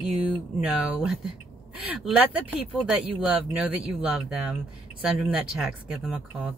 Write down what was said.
You know, let the people that you love know that you love them. Send them that text, give them a call.